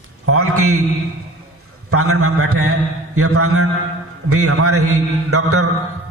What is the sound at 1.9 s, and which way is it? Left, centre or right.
A man's voice, right.